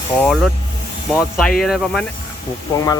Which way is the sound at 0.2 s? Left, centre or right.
Centre.